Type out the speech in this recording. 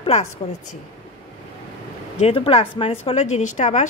Plus করেছি, যেহেতু plus minus করলে জিনিসটা আবার।